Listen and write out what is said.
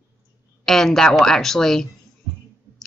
And that will actually